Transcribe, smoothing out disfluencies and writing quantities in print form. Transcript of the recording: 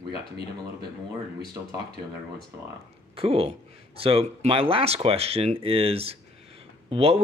We got to meet him a little bit more, and we still talk to him every once in a while. Cool. So my last question is, what